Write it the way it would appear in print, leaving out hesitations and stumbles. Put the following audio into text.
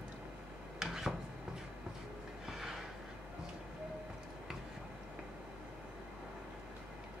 (no speech)